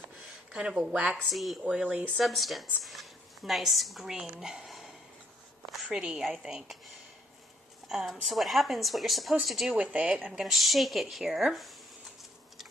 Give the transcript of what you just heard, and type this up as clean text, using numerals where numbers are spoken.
Kind of a waxy, oily substance. Nice green, pretty, I think. So what happens, what you're supposed to do with it, I'm going to shake it here.